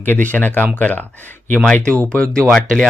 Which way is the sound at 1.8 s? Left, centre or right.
Left.